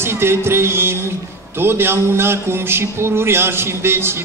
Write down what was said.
Sfintei Treimi, totdeauna, acum și pururea și în vecii.